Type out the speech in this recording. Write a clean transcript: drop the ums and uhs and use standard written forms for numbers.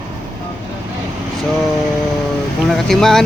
So kung nakatimaan.